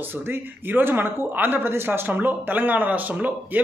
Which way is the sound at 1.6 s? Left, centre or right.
Right.